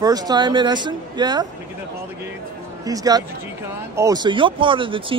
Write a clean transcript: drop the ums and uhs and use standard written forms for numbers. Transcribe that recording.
First time at Essen, yeah? Picking up all the games for He's got BGG Con. Oh, so you're part of the team.